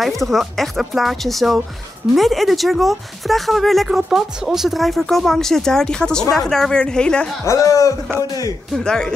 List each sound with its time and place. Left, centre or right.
0.0 s a woman's voice: centre
7.4 s a man's voice: left
8.7 s a woman's voice: centre